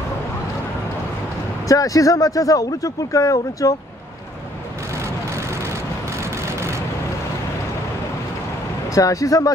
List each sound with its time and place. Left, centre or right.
1.7 s a man's voice: left
4.9 s vehicle: right
8.9 s a man's voice: left